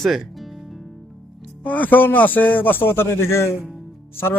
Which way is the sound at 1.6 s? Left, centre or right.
Left.